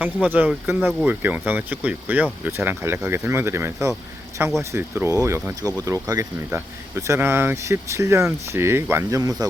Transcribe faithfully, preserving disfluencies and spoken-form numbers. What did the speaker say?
상품 화장 끝나고 이렇게 영상을 찍고 있고요. 이 차량 간략하게 설명드리면서 참고하실 수 있도록 영상 찍어보도록 하겠습니다. 이 차량 십칠 년식 완전 무사.